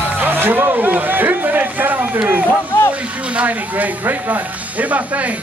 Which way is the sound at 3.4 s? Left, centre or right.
Right.